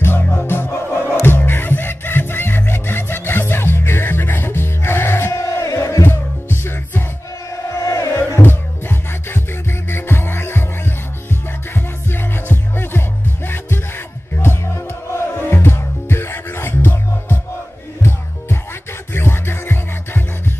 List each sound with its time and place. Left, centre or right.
0.0 s music: left
7.8 s music: left
8.4 s music: left
11.7 s music: left
14.3 s music: left
19.1 s music: left